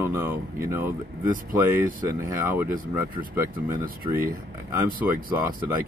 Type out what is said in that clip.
Don't know, you know, this place and how it is in retrospect to ministry. I'm so exhausted. I